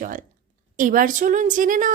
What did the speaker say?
জল। এবার চলুন জেনে নেওয়া।